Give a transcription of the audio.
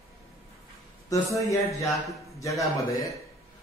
तसं या जगामध्ये.